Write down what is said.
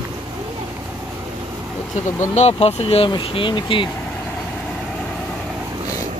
اتھے تو بندہ پھس جائے، مشین کی۔